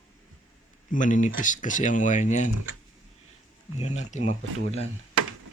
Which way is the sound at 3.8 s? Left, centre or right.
Left.